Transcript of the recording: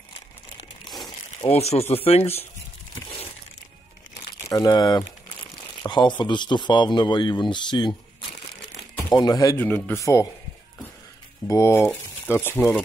All sorts of things, and half of the stuff I've never even seen on the head unit before, but that's not a